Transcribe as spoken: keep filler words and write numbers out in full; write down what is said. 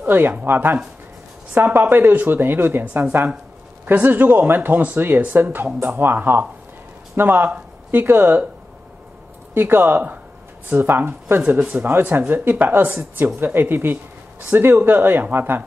二氧化碳，三八被六除等于六点三三。可是如果我们同时也生酮的话，哈，那么一个一个脂肪分子的脂肪会产生一百二十九个 A T P，十六个二氧化碳。